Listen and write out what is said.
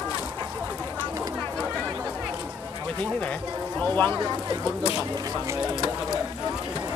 เอาไปทิ้งที่ไหน เอาวางไอ้บนกระสอบฝั่งอะไรนะครับ